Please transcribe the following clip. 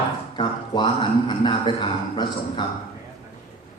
ครับขวาหันหันหน้าไปทางพระสงฆ์ครับ